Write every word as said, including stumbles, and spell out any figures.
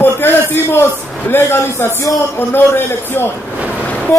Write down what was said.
¿Por qué decimos legalización o no reelección?